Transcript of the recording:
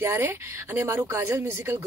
ત્યારે અને મારું કાજલ મ્યુઝિકલ.